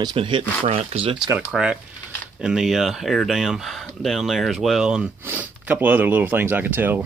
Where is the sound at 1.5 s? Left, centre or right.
Centre.